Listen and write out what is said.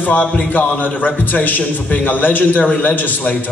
Justifiably garnered a reputation for being a legendary legislator.